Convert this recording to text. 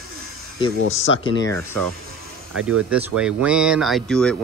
It will suck in air. So I do it this way when I do it.